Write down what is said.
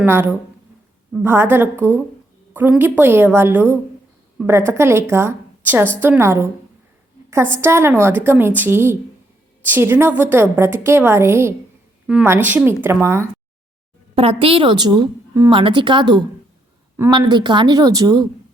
ఉన్నారు. బాధలకు కృంగిపోయే వాళ్ళు బ్రతకలేక చస్తున్నారు. కష్టాలను అధిగమించి చిరునవ్వుతో బ్రతికేవారే మనిషి మిత్రమా. ప్రతిరోజు మనది కాదు, మనది కాని రోజు.